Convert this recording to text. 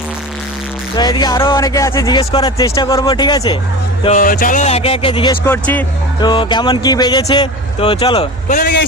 তো এদিকে আরো অনেকে আছে, জিজ্ঞেস করার চেষ্টা করব, ঠিক আছে? তো চলো একে একে জিজ্ঞেস করছি, তো কেমন কি বেজেছে। তো চলো, কোথা থেকে?